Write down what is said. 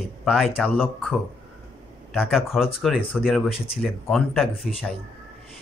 প্রায় 4 লক্ষ টাকা খরচ করে সৌদি আরবে এসেছিলেন কন্ট্যাক্ট ভিসায়।